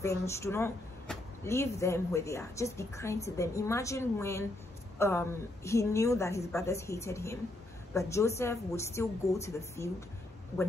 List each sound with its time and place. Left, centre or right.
0.0 s speech: centre